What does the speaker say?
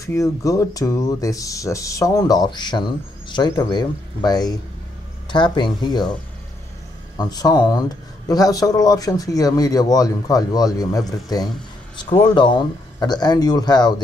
You go to this sound option straight away by tapping here on sound, you'll have several options here: media volume, call volume, everything. Scroll down, at the end you'll have